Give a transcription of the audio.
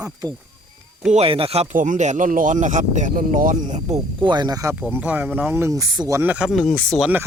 ปลูก กล้วยนะครับ ผมแดดร้อนๆนะครับ แดดร้อนๆปลูกกล้วยนะครับ ผมพ่อแม่พี่น้องหนึ่งสวนนะครับหนึ่งสวนนะครับ